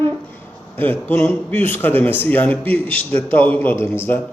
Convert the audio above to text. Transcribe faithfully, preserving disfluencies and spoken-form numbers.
Evet, bunun bir üst kademesi, yani bir şiddet daha uyguladığımızda.